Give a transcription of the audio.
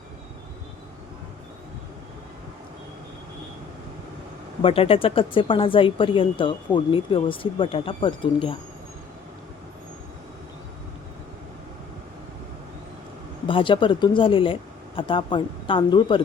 बटाट्याचा कच्चेपणा जाईपर्यंत फोडणीत व्यवस्थित बटाटा परतून घ्या. भाज्या परतून झालेल्या आहेत. आता आपण तांदूळ परतून.